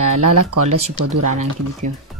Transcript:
La colla ci può durare anche di più.